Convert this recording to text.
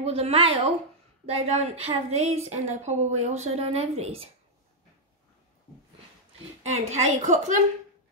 With a male, they don't have these, and they probably also don't have these. And how you cook them?